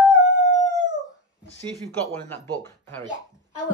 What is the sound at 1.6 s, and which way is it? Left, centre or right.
Speech, centre.